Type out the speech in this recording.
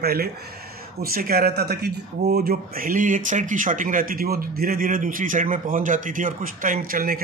पहले। उससे क्या रहता था कि वो जो पहली एक साइड की शॉर्टिंग रहती थी वो धीरे धीरे दूसरी साइड में पहुंच जाती थी और कुछ टाइम चलने के।